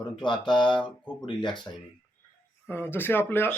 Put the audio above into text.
परंतु आता खूप रिलॅक्स आहे मी. जसे आपल्या.